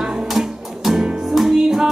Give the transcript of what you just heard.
Sweetheart.